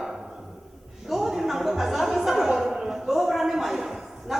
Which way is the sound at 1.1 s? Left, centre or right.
Centre.